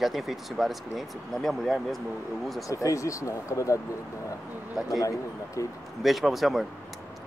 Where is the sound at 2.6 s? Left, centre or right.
Left.